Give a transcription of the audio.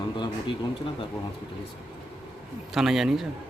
যন্ত্রণা মোটেই কমছে না, তারপর হসপিটালে এসে। থানায় জানিয়েছেন?